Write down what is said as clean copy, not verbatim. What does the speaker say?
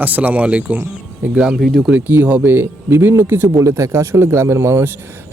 আসসালামু আলাইকুম। গ্রাম ভিডিও করে কি হবে, বিভিন্ন কিছু বলে থাকে। আসলে গ্রামের মানুষ।